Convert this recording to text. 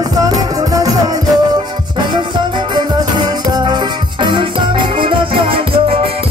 Sabe.